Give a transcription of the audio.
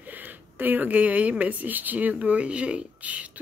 Tem alguém aí me assistindo? Oi, gente.